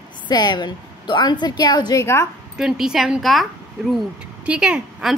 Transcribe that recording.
7। तो आंसर क्या हो जाएगा 27 का रूट, ठीक है।